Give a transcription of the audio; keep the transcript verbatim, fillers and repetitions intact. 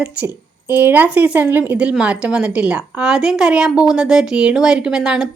കരച്ചിൽ. ഏഴാം സീസണിലും ഇതിൽ മാറ്റം വന്നിട്ടില്ല. ആദ്യം കരയാൻ പോകുന്നത് രേണുവായിരിക്കുമെന്നാണ്.